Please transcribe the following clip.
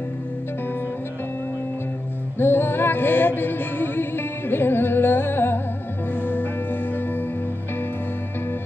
No, I can't believe in love.